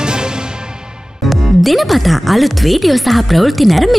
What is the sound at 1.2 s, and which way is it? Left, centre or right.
Speech, centre.